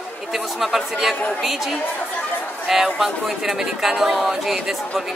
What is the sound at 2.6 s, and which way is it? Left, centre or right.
A woman's voice, centre.